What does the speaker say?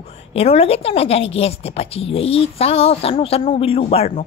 Arrow લગે તો ના જાણે ગેસ તે પચી ગયો. ઈ સાવ સનું સનું બિલ્લું બારનો.